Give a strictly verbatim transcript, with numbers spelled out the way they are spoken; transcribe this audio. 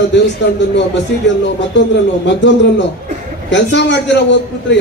ದೇವಸ್ಥಾನದಲ್ಲೋ, ಮಸೀದಿಯಲ್ಲೋ, ಮತ್ತೊಂದ್ರಲ್ಲೋ ಮತ್ತೊಂದ್ರಲ್ಲೋ ಕೆಲಸ ಮಾಡ್ದಿರ ಹೋಗ್ ಕೂತ್ರೆ.